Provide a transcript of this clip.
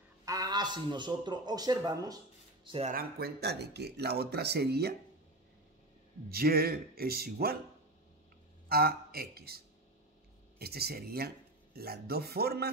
Ah, si nosotros observamos, se darán cuenta de que la otra sería y es igual a x. Estas serían las dos formas.